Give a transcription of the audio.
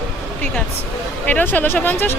ঠিক আছে, এটাও 1650।